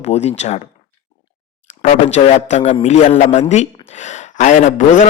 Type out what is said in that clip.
బోధించాడు. ప్రపంచవ్యాప్తంగా మిలియన్ల మంది ఆయన బోధన.